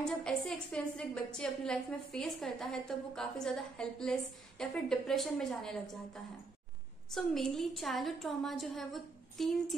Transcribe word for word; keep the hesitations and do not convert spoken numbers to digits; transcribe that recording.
जब ऐसे एक्सपीरियंस एक बच्चे अपनी लाइफ में फेस करता है, तब वो काफ़ी ज़्यादा हेल्पलेस या फिर डिप्रेशन में जाने लग जाता है। So mainly childhood trauma जो है वो तीन।